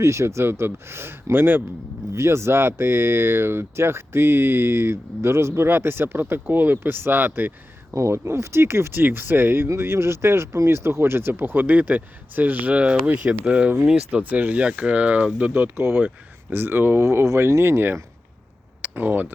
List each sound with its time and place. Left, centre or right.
0.0 s speech: right
2.1 s speech: right
7.9 s speech: right
15.5 s speech: right
18.9 s speech: right